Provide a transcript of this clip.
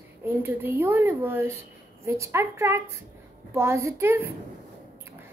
into the universe, which attracts positive.